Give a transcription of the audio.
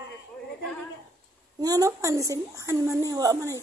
Nga naman, simbahan man eh, wa man eh.